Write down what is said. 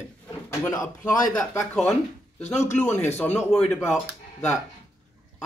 I'm going to apply that back on. There's no glue on here, so I'm not worried about that.